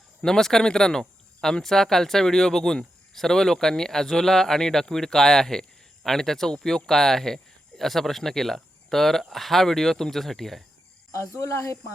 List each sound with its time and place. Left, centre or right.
0.2 s speech: centre
11.1 s speech: left